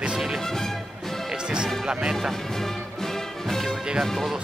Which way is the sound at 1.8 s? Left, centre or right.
Centre.